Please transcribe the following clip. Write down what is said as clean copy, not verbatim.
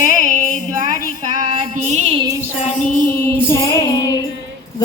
જય દ્વારિકાધીશની જય.